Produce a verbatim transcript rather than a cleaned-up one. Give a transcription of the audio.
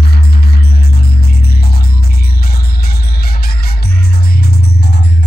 (no speech)